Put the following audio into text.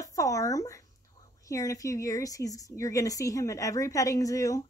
Farm. Here in a few years, you're going to see him at every petting zoo.